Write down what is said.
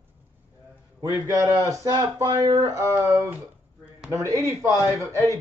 We've got a Sapphire of number 85 of Eddie